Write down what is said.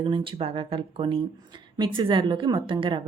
నుంచి బాగా కలుపుకొని మిక్సీ జార్లోకి మొత్తంగా రవ్వ.